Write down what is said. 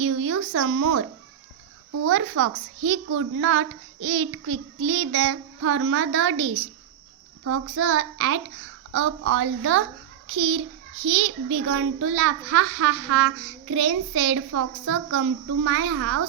Give you some more. Poor fox, he could not eat quickly from the dish. Fox ate up all the kheer. He began to laugh. Ha ha ha. Crane said, "Fox, come to my house."